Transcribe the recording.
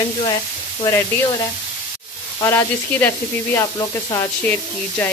जो है वो रेडी हो रहा है और आज इसकी रेसिपी भी आप लोग के साथ शेयर की जाए।